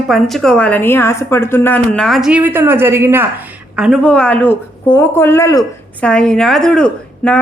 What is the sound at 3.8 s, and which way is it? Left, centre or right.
Speech, centre.